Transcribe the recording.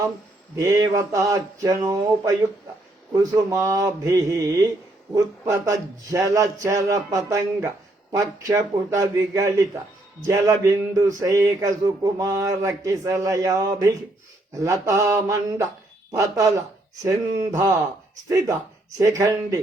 దేవతార్చనోపయుక్త కుసుమాభిః ఉత్పత జలచర పతంగ పక్షపుట విగళిత జలబిందు శేఖ సుకుమార కిసలయాభిః లతామండ పతల సింధా స్థిత శిఖండి.